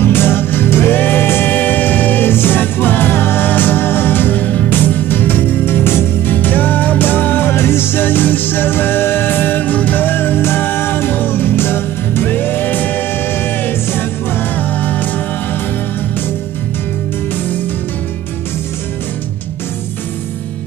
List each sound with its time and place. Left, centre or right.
0.0 s music: left
14.8 s music: left